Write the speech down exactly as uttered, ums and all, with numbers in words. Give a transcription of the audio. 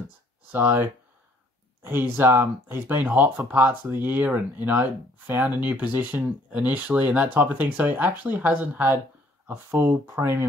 So he's um, he's been hot for parts of the year and, you know, found a new position initially and that type of thing. So he actually hasn't had a full premium.